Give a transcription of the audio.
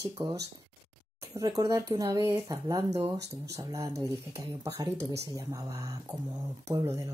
Chicos, quiero recordar que una vez hablando, estuvimos hablando y dije que había un pajarito que se llamaba como pueblo de los